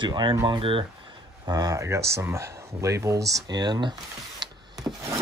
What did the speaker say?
To Ironmonger. I got some labels in.